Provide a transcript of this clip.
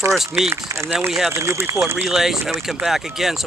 First meet, and then we have the Newburyport relays, and then we come back again. So.